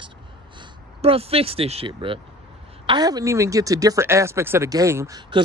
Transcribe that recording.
Bruh, fix this shit, bruh. I haven't even get to different aspects of the game because